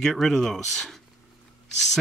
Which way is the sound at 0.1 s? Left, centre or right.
Centre.